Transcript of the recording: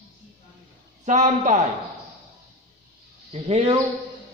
三拜，一香。